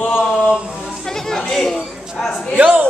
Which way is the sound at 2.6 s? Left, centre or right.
Right.